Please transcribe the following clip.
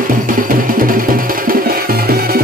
(no speech)